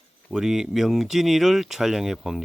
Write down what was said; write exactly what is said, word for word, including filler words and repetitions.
우리 명진이를 촬영해 봅니다.